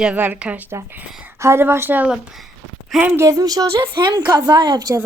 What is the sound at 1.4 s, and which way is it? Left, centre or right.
Speech, right.